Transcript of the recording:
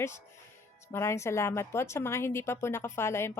Maraming salamat po. At sa mga hindi pa po naka-follow, ayan.